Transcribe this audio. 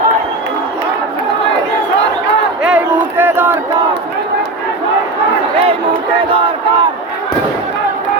এই মুহূর্তে দরকার, এই মুহূর্তে দরকার।